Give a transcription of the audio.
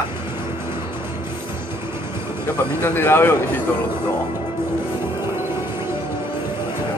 やっぱみんな狙うよね、ヒートロット。